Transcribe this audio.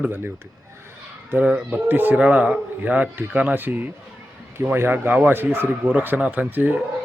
झाले होते. तर 32 शिराळा ह्या ठिकाणाशी किंवा ह्या गावाशी श्री गोरक्षनाथांचे.